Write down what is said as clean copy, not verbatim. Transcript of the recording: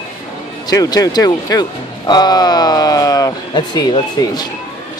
Two, two, two, two. Let's see, let's see.